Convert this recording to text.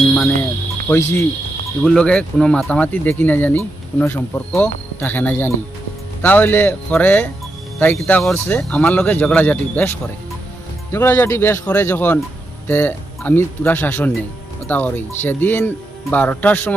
মানে কইছি এগুলোর লগে কোনো মাতামাতি দেখি না জানি, কোনো সম্পর্ক থাকে না জানি। তাহলে পরে তাই কিতা করছে, আমার লগে ঝগড়াঝাটি বেশ করে, ঝগড়াঝাটি বেশ করে যখন তে আমি তুরা শাসন নেই ওটা করি। সেদিন 12টার সময়।